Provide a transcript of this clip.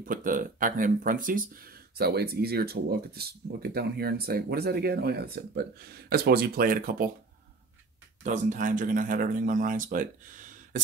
Put the acronym in parentheses, so that way it's easier to look at this, look it down here and say, what is that again? Oh yeah, that's it. But I suppose you play it a couple dozen times, you're gonna have everything memorized. But